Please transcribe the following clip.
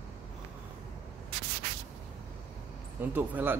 Untuk velg.